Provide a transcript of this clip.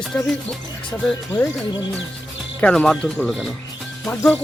স্টাফই একসাথে হয়ে গাড়ি বন্ধ হয়েছে। কেন মারধর করলো কেন? মারধর।